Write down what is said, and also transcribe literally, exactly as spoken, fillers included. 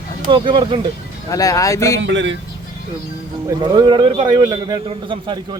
Okay പറഞ്ഞിട്ടുണ്ട്. അല്ല, ആ എന്നോട് ഒരുപാട് പേര് പറയുമല്ലോ, നേരിട്ട് കൊണ്ട് സംസാരിക്കുമല്ലോ.